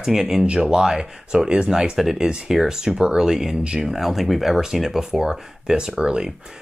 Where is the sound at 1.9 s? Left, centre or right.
Centre.